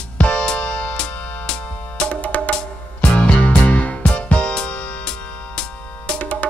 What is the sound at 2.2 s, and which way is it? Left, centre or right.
Music, left.